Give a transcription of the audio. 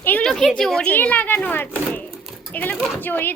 এগুলো কি জড়িয়ে লাগানো আছে? এগুলো খুব জড়িয়ে।